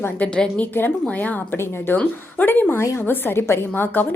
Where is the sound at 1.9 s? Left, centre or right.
Left.